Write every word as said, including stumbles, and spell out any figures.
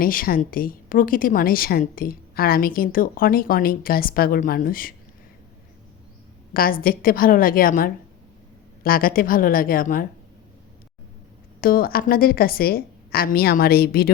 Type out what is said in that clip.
শান্তি, প্রকৃতি মানেই শান্তি। আর আমি কিন্তু অনেক অনেক গাছ পাগল মানুষ। গাছ দেখতে ভালো লাগে আমার, লাগাতে ভালো লাগে আমার। তো আপনাদের কাছে আমি আমার এই ভিডিও।